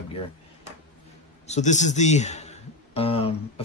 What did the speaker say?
Gear. So this is the